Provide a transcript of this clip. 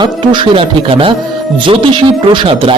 মাত্র সেরা ঠিকানা জ্যোতিষী প্রসাদ রায়।